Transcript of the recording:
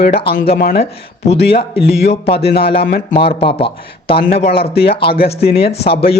അംഗമാണ് പുതിയ ലിയോ 14 മാർപ്പാപ്പ. തന്നെ വളർത്തിയ അഗസ്തീനിയൻ സഭ.